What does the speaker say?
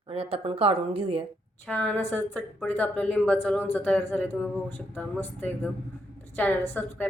आणि आता आपण काढून घेऊया. छान असं चटपटीत आपलं लिंबाचं लोणचं तयार झालं, तुम्ही बघू शकता, मस्त एकदम. तर चॅनलला सबस्क्राईब.